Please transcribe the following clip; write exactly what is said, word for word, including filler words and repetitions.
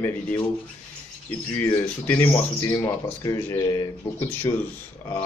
Mes vidéos. Et puis, euh, soutenez-moi, soutenez-moi parce que j'ai beaucoup de choses à